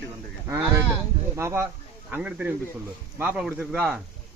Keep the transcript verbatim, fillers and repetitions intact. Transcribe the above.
ஆ, right. மாப்பா அங்கிட்டு திரும்பி சொல்லு. மாப்பிள்ளை பிடிச்சிருக்குதா?